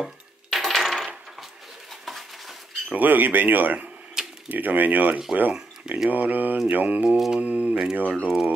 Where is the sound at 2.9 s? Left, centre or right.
Right.